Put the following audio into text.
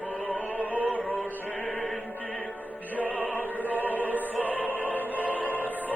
Хорошенькі, як роса.